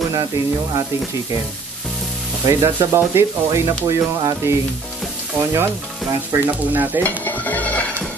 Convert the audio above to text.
Natin yung ating chicken. Okay, that's about it. Okay na po yung ating onion. Transfer na po natin.